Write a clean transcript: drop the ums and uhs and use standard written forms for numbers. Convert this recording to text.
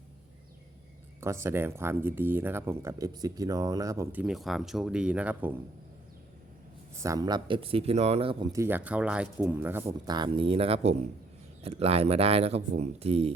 ก็แสดงความยินดีนะครับผมกับ FC พี่น้องนะครับผมที่มีความโชคดีนะครับผม สำหรับ FC พี่น้องนะครับผมที่อยากเข้าไลน์กลุ่มนะครับผมตามนี้นะครับผม add ไลน์มาได้นะครับผมที่